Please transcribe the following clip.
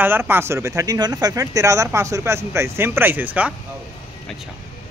13,500 रुपये, 13,500, 13,500 रुपये asking price. Same price है इसका। अच्छा।